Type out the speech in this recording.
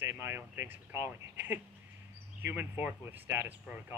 Say my own thanks for calling it. Human forklift status protocol.